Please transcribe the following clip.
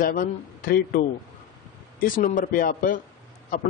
732। इस नंबर पे आप अपना।